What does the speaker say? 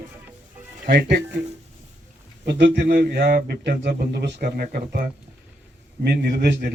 Hi-tech पद्धतीनं ह्या बिबट्यांचा बंदोबस्त करण्याकरता मी निर्देश दिले.